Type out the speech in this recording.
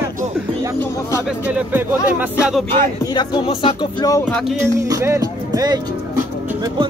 Mira cómo sabes que le pego demasiado bien. Mira cómo saco flow aquí en mi nivel. Hey, me pone.